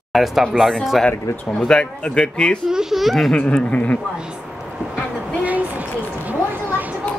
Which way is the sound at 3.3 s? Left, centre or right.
Left.